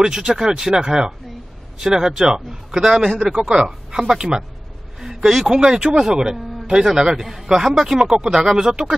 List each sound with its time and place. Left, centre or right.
0.0 s speech: centre
5.0 s a sound: centre
5.5 s speech: right